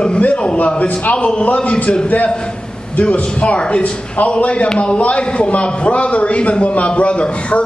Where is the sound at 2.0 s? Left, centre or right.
Left.